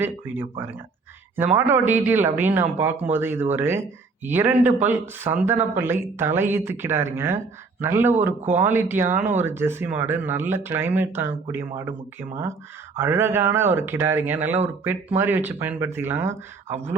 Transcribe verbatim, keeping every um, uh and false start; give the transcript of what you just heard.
Video பாருங்கள். இந்த மாட்டோட டீட்டெயில் அப்படின்னு நாம் பார்க்கும்போது இது ஒரு இரண்டு பல் சந்தனப்பள்ளை தலையீத்து கிடாரிங்க. நல்ல ஒரு குவாலிட்டியான ஒரு ஜெர்சி மாடு, நல்ல கிளைமேட் தாங்கக்கூடிய மாடு, முக்கியமாக அழகான ஒரு கிடாரிங்க. நல்ல ஒரு பெட் மாதிரி வச்சு பயன்படுத்திக்கலாம். அவ்வளோ.